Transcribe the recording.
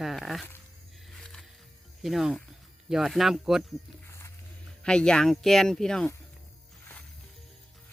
ค่ะ พี่น้องหยอดน้ำกรด ให้ยางแกนพี่น้อง